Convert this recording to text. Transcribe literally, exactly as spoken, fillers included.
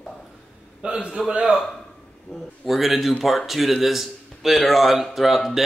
Nothing's coming out. We're gonna do part two to this later on throughout the day.